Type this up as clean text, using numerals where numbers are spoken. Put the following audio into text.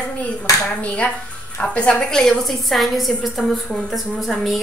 Es mi mejor amiga. A pesar de que le llevo 6 años, siempre estamos juntas, somos amigas.